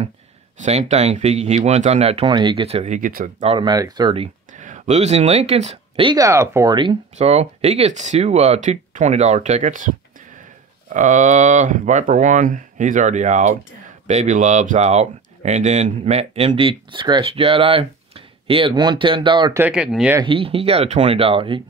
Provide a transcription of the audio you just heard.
Same thing. If he wins on that 20, he gets an automatic 30. Losing Lincolns, he got a 40, so he gets two $20 tickets. Viper One, he's already out. Baby Love's out. And then MD Scratch Jedi, he had one $10 ticket, and yeah, he got a $20.